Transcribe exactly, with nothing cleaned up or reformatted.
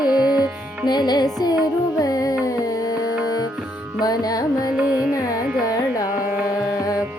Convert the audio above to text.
ನೆಲೆಸಿರುವೆ ಮನಮಲಿನಗಳ.